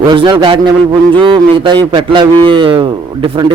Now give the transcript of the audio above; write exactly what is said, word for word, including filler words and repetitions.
Original కాకినేమలి పుంజు, మిగతా ఈ పెట్టలు అవి డిఫరెంట్.